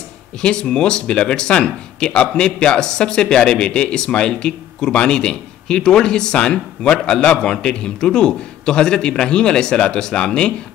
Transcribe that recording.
His most beloved son, कि अपने सबसे प्यारे बेटे इस्माइल की कुर्बानी दें। He told his son what Allah wanted him to do. तो हज़रत इब्राहीम अलैहिस्सलाम ने।